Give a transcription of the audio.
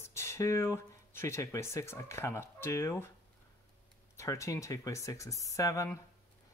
2. 3 take away 6 I cannot do. 13 take away 6 is 7.